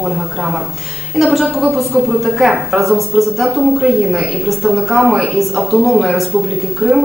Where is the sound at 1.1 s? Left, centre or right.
Centre.